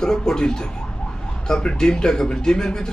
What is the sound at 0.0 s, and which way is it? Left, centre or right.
Speech, centre.